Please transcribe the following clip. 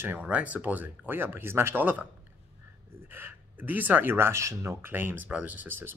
anyone, right? Supposedly. Oh yeah, but he smashed all of them. These are irrational claims, brothers and sisters.